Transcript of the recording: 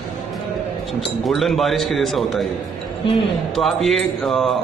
Golden बारिश के जैसा होता है ये। तो आप ये।